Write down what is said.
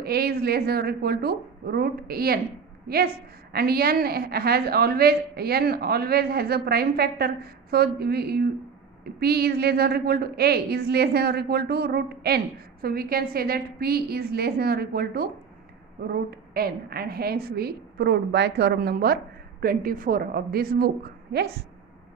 A is less than or equal to root n. Yes, and n always has a prime factor. So p is less than or equal to a is less than or equal to root n. So we can say that p is less than or equal to root n, and hence we proved by theorem number 24 of this book. Yes.